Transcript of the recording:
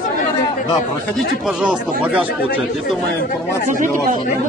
Да, проходите, пожалуйста, багаж получать. Это моя информация для вас.